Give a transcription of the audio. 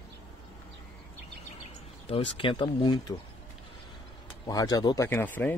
Então esquenta muito. O radiador tá aqui na frente.